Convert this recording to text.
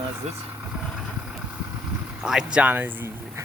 Hazır. Ay canınızı.